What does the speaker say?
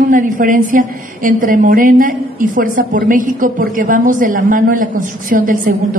Una diferencia entre Morena y Fuerza por México porque vamos de la mano en la construcción del segundo.